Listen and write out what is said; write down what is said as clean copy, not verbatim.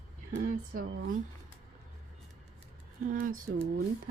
52 50